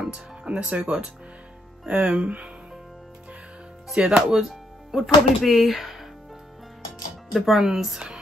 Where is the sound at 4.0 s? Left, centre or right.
Centre.